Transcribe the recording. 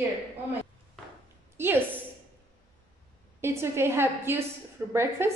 Here, oh my. Juice. It's okay, have juice for breakfast.